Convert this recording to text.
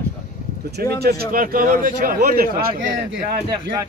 Դու չէ մինչև չկարգավորվե չի, որտեղ կաշխատի։ Այնտեղ կա։